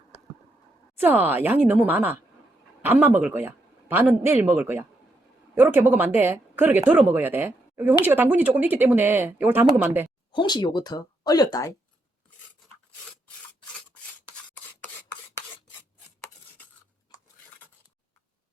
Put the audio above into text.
자, 양이 너무 많아. 반만 먹을 거야. 반은 내일 먹을 거야. 요렇게 먹으면 안 돼. 그러게 덜어 먹어야 돼. 여기 홍시가 당분이 조금 있기 때문에 이걸 다 먹으면 안 돼. 홍시 요거트 얼렸다.